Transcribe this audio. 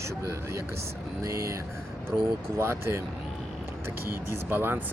Щоб якось не провокувати такий дисбаланс.